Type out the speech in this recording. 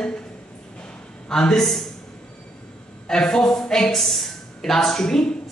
And this f of x, it has to be